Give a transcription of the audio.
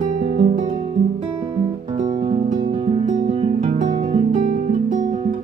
(no speech)